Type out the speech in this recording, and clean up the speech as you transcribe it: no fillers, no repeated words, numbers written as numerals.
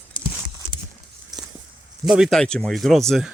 No witajcie moi drodzy.